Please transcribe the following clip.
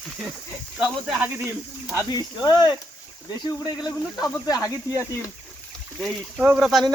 টবতে হাগি দিম ভাবিস, ওই বেশি উপরে গেলে কিন্তু টবতে হাগি থিয়ে আসিম দেখিস। ও পুরা পানি।